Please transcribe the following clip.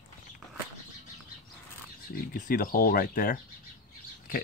So you can see the hole right there. Okay,